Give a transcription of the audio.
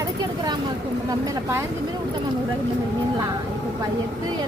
அடக்கி எடுக்கிறாங்க. நம்ம 15 மீன் கொடுத்தோம்மா 100 ரூபாய்க்கு இந்த மீன்லாம். இப்போ 8.